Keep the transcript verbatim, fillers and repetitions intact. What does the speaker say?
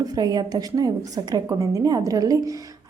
Fry ಆದ ತಕ್ಷಣ ಇವಾಗ ಸಕ್ಕರೆ ಹಾಕ್ಕೊಂಡಿದ್ದೀನಿ. ಅದರಲ್ಲಿ.